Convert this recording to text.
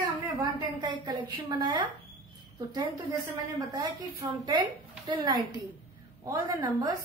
हमने 110 का एक कलेक्शन बनाया। तो 10 तो जैसे मैंने बताया कि from 10 till 19 all the numbers.